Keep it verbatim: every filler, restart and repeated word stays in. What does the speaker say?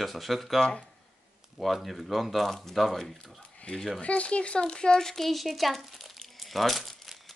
Saszetka. Ładnie wygląda. Dawaj, Wiktor, jedziemy. Wszystkich są książki i się ciasto. Tak?